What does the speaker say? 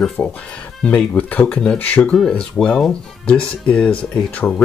Wonderful. Made with coconut sugar as well. This is a terrific.